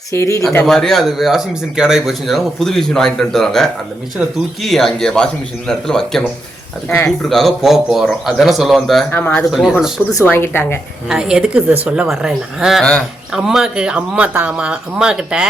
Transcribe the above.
சரி. அந்த மாதிரி அது வாஷிங் மிஷின் கேடாகி போச்சுன்னு சொன்னாங்க. புது மிஷின் வாங்கிட்டு வந்துட்டாங்க. அந்த மிஷினை தூக்கி அங்கே வாஷிங் மிஷின் இடத்துல வைக்கணும். அதுக்கு கூப்பிட்டுருக்காக போக போறோம். அதானே சொல்ல வந்த? ஆமா, அது போகணும். புதுசு வாங்கிட்டாங்க. எதுக்கு இதை சொல்ல வர்றேன்னா, அம்மாக்கு அம்மா தாமா அம்மா கிட்ட.